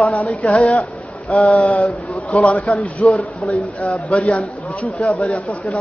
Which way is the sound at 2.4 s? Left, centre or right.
Left.